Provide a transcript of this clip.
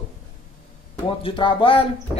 Ponto de trabalho.